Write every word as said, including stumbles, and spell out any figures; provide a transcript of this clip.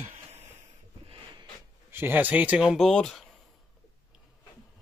She has heating on board.